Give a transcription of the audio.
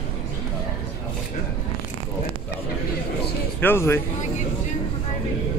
Yavuz Bey.